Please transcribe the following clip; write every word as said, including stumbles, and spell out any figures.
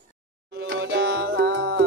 Dalam.